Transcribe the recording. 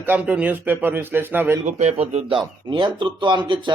Welcome to news paper విశ్లేషణ. వెలుగు paper చూద్దాం. నియంతృత్వానికి.